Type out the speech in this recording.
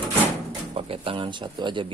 Pakai tangan satu aja.